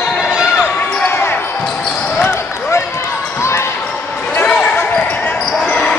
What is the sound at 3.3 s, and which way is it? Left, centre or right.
Basketball bounce, left.